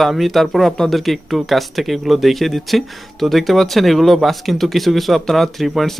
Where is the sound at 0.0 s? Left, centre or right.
Centre.